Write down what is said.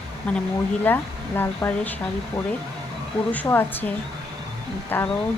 মানে মহিলা লাল পাড়ের শাড়ি পরে, পুরুষও আছে, তারাও।